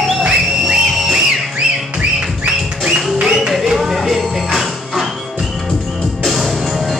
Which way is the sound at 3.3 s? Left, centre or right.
Centre.